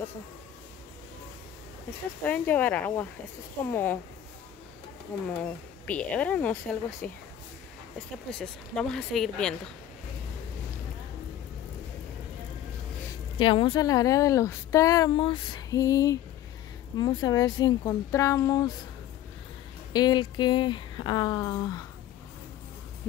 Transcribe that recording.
Estas pueden llevar agua. Esto es como piedra, no sé, algo así. Está precioso. Vamos a seguir viendo. Llegamos al área de los termos y vamos a ver si encontramos el que